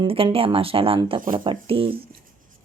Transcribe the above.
ఎందుకంటే ఆ మసాలా అంతా కూడా పట్టి.